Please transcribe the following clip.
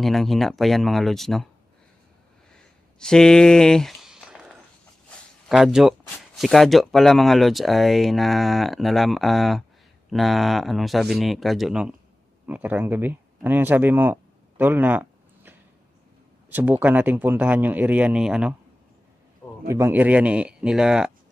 Hinang-hina pa yan, mga lods, no. Si Kajo pala, mga lods, ay na anong sabi ni Kajo nung nakaraang gabi? Ano yung sabi mo, tol, na subukan nating puntahan yung area ni ano, ibang area ni nila.